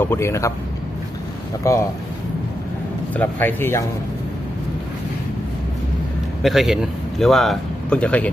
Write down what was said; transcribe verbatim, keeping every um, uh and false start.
คุณเองนะครับ แล้วก็ สำหรับใครที่ยัง ไม่เคยเห็นหรือว่าเพิ่งจะเคยเห็น